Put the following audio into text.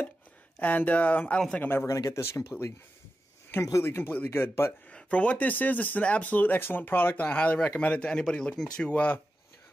And I don't think I'm ever going to get this completely, completely, completely good. But for what this is, this is an absolute excellent product, and I highly recommend it to anybody looking to